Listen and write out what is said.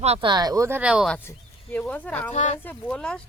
পাতা ওধারেও আছে। এবছর আম গাছে বোল।